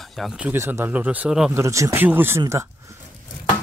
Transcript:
양쪽에서 난로를 서라운드로 지금 피우고 있습니다.